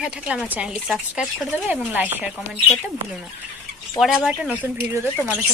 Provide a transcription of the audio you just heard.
হয়ে থাকলে আমার চ্যানেলটি সাবস্ক্রাইব করে দেবে এবং like share comment করতে ভুলো না। পরে আবার একটা নতুন ভিডিওতে তোমাদের সাথে।